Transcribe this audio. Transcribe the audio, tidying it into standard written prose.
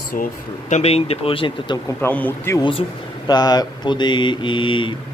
Sofro. Também depois, gente, eu tenho que comprar um multiuso pra poder ir.